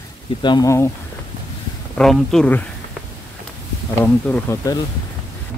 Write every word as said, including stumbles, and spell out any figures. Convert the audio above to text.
Kita mau room tour, room tour hotel.